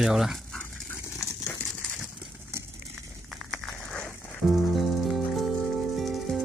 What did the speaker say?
有了。